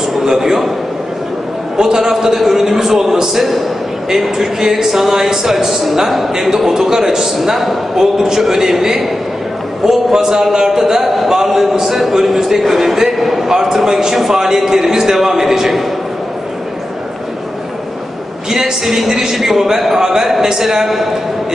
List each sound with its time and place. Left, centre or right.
0.2 s a man's voice: centre
1.8 s a man's voice: centre
18.5 s a man's voice: centre